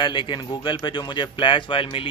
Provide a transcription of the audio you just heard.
लेकिन गूगल पे जो मुझे फ्लैश फाइल मिली।